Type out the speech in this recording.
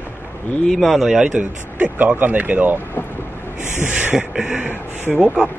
今のやりとり映ってっかわかんないけど、すごかっ